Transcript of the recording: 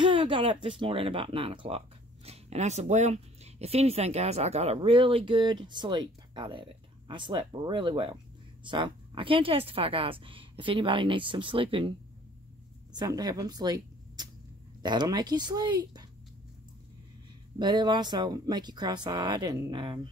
I got up this morning about 9 o'clock. And I said, well, if anything, guys, I got a really good sleep out of it. I slept really well. So, I can testify, guys, if anybody needs some sleeping, something to help them sleep, that'll make you sleep. But it'll also make you cross-eyed and